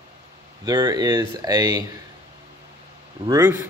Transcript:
There is a roof